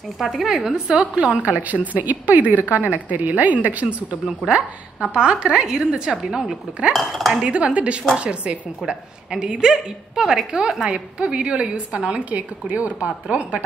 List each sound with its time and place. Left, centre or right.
0.2 s cutlery: centre
0.6 s a woman's voice: right
4.4 s a woman's voice: centre
5.2 s a woman's voice: right
6.9 s cutlery: centre
7.3 s a woman's voice: right
9.3 s a woman's voice: centre
12.3 s a woman's voice: right